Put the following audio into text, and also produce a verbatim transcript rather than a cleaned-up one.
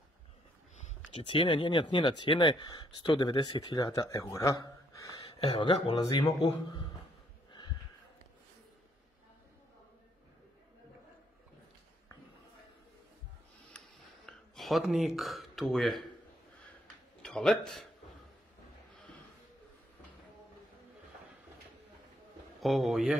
Znači cijena, njena, njena cijena je sto devedeset hiljada eura. Evo ga, ulazimo u hodnik, tu je toalet. Ovo je